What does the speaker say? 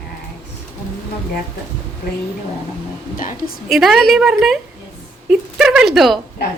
ഒന്നുമില്ലാത്ത പ്ലെയിന് വേണം. ഇതാണ് നീ പറഞ്ഞത്? ഇത്ര വലുതോ?